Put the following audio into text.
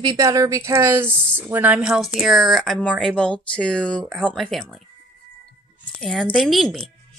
Be better because when I'm healthier, I'm more able to help my family. And they need me.